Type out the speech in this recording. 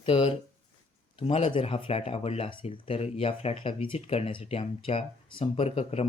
तर तुम्हाला जर हा फ्लॅट आवडला असेल तर या फ्लॅटला व्हिजिट करण्यासाठी आमच्या संपर्क क्रमांक.